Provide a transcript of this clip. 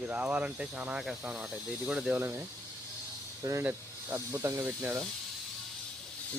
రావాలంటే చాలా కష్టం అనమాట. ఇది కూడా దేవాలయమే. చూడండి, అద్భుతంగా పెట్టినాడు.